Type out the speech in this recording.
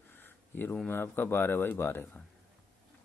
ये रूम है आपका 12 बाई 12 का।